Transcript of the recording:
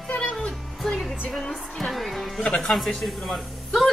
からもうとにかく自分の好きな風に。よかったら完成してる車ある。そう。